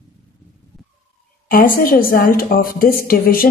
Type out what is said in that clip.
As a result of this division